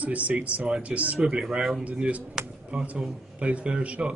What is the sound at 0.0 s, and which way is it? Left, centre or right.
Speech, right.